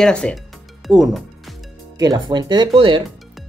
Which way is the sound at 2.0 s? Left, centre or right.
Centre.